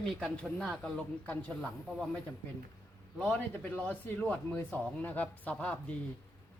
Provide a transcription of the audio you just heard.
มีกันชนหน้ากันลมกันชนหลังเพราะว่าไม่จำเป็น ล้อนี่จะเป็นล้อซี่ลวดมือสองนะครับ สภาพดี